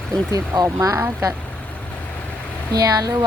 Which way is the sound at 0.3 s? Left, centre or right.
Right.